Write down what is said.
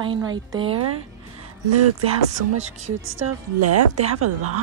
Sign right there. Look, they have so much cute stuff left. They have a lot.